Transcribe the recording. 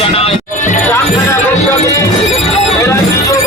জানাই।